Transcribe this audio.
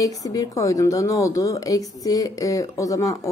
Eksi 1 koyduğumda ne oldu? Eksi o zaman.